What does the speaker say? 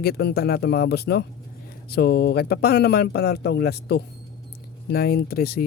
Unta nato mga boss, no. So kahit papaano naman panalo tong last 2. 930.